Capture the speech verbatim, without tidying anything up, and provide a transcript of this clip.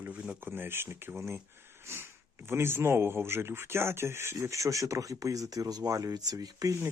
Наконечники. Вони, вони з нового вже люфтять, якщо ще трохи поїздити, розвалюються в їх пильники.